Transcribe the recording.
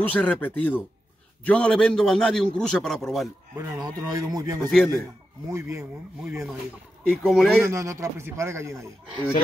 Cruce repetido. Yo no le vendo a nadie un cruce para probar. Bueno, nosotros nos ha ido muy bien. ¿Entiendes? Muy bien, muy, muy bien nos ha ido. Y como le es una de nuestras principales gallinas ya.